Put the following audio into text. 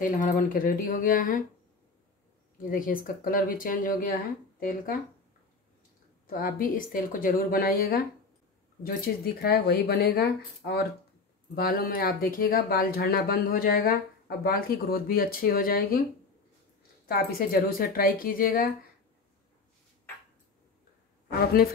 तेल हमारा बन के रेडी हो गया है। ये देखिए इसका कलर भी चेंज हो गया है तेल का। तो आप भी इस तेल को ज़रूर बनाइएगा। जो चीज़ दिख रहा है वही बनेगा। और बालों में आप देखिएगा बाल झड़ना बंद हो जाएगा और बाल की ग्रोथ भी अच्छी हो जाएगी। तो आप इसे ज़रूर से ट्राई कीजिएगा। आप अपने।